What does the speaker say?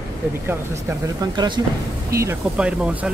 Dedicados a este Arte del Pancracio, y la Copa Irma González.